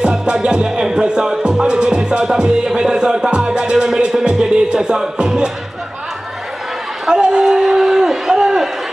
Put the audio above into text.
Out, girl, you impress out. And if you test out of me, if it is out, I got the remedy to make you distress out. Aduh, aduh.